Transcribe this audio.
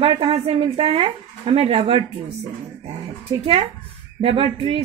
Rubber कहाँ से मिलता है? हमें रबर ट्री से मिलता है, ठीक है। Rubber tree.